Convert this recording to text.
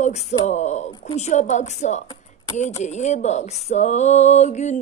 Baksa, kuşa baksa, geceye baksa, gün.